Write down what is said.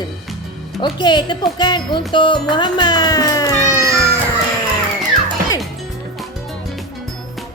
Okey, tepukan untuk Muhammad.